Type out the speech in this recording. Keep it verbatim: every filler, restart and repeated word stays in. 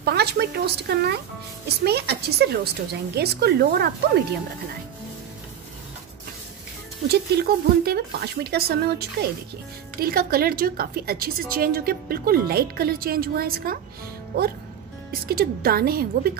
पाँच minute roast करना है। इसमें ये अच्छे से रोस्ट हो जाएंगे। इसको लो और आपको मीडियम रखना है। मुझे तिल को भूनते हुए पाँच मिनट का समय हो चुका है। देखिए तिल का कलर जो है काफ़ी अच्छे से चेंज हो गया, बिल्कुल light colour change हुआ है इसका। और इसके जो दाने हैं वो भी।